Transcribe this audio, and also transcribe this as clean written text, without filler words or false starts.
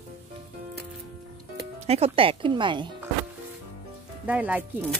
ให้เขาแตกขึ้นใหม่ ได้หลายกิ่ง